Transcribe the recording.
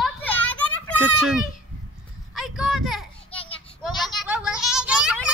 Kitchen. I got it.